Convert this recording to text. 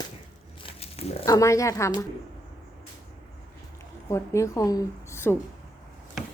เอามาย่าทำอะ ขวดนี้คงสุก